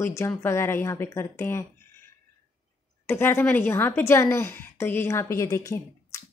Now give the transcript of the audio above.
कोई जंप वगैरह यहाँ पे करते हैं। तो कह रहा था मैंने यहाँ पे जाना है, तो ये यहाँ पे ये देखें।